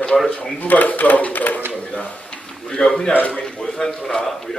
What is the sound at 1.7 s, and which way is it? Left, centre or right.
Speech, left.